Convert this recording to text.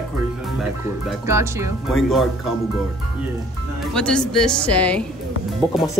Backcourt, backcourt. Got you. Point guard, combo guard. Yeah. What does this say? Book my.